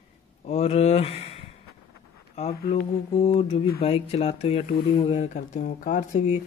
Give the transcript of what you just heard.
और आप लोगों को जो भी बाइक चलाते हो या टूरिंग वगैरह करते हो, कार से भी।